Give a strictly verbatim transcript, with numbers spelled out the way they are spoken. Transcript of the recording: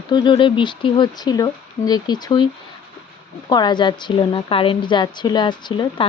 এত জোরে বৃষ্টি হচ্ছিল যে কিছুই করা যাচ্ছিল না, কারেন্ট যাচ্ছিলো আসছিলো। তার।